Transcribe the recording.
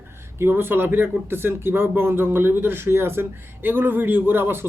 কীভাবে চলাফেরা করতেছেন, কীভাবে বন জঙ্গলের ভিতরে শুয়ে আছেন, এগুলো ভিডিও করে আবার।